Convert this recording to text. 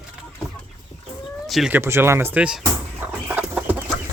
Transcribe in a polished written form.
Тільки почала нестись.